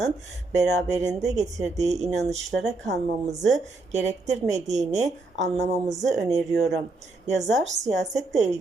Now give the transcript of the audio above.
Beraberinde getirdiği inanışlara kanmamızı gerektirmediğini anlamamızı öneriyorum. Yazar siyasetle ilgili.